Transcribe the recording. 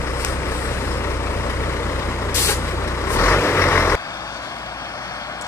(no speech)